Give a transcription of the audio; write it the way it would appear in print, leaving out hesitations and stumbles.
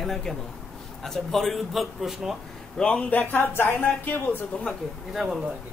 না কেন? আচ্ছা, বড়ই উদ্ভট প্রশ্ন। রং দেখা যায় না কে বলছে তোমাকে, এটা বলো আগে।